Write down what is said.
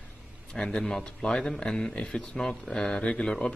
and then multiply them. And if it's not a regular object,